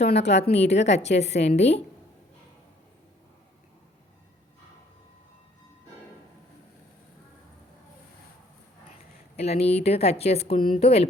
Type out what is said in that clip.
ఉన్న క్లాత్ నీట్గా కట్ చేసేయండి. ఇలా నీట్గా కట్ చేసుకుంటూ వెళ్ళిపోండి.